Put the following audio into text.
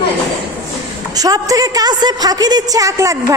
সব থেকে কাছে ফাঁকি দিচ্ছে 1 লাখ ভাই।